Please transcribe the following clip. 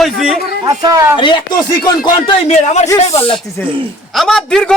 হইছি। আচ্ছা। আরে এত চিকন কণ্ঠ এই মেয়ের, আমার সেই ভালো লাগতেছে। আমার দীর্ঘ।